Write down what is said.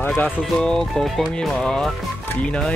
探すぞ。ここにはいない。